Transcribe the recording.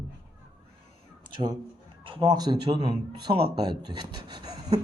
저 초등학생 저는 성악가 해도 되겠다.